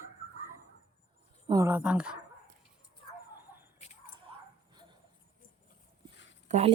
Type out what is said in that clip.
அவ்வளோதாங்க.